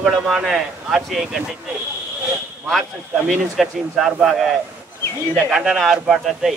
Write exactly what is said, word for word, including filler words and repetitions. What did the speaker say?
கேவலமான ஆட்சியை கண்டித்து மார்க்சிஸ்ட் கம்யூனிஸ்ட் கட்சியின் சார்பாக இந்த கண்டன ஆர்ப்பாட்டத்தை.